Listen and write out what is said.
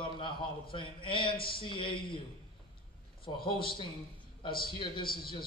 Alumni Hall of Fame and CAU for hosting us here. This is just